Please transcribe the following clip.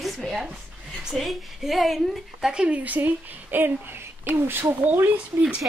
Værelse. Se, herinde, der kan vi jo se en utrolig.